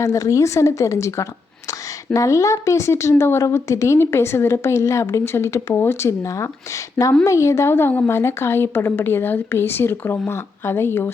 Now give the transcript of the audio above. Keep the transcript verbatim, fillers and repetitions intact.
அந்த ரீசனை தெரிஞ்சுக்கணும். நல்லா பேசிகிட்டு இருந்த உறவு திடீர்னு பேச விருப்பம் இல்லை அப்படின்னு சொல்லிட்டு போச்சுன்னா, நம்ம ஏதாவது அவங்க மன காயப்படும்படி ஏதாவது பேசியிருக்கிறோமா, அதை யோசி.